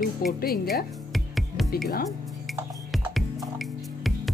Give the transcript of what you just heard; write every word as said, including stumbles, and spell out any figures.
போட்டு இங்கே ஒட்டிக்கலாம்.